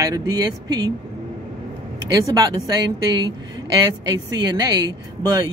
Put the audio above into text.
A DSP. It's about the same thing as a CNA, but